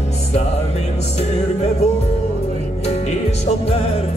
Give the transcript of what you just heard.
Száll, mint szürke bor, és a perc.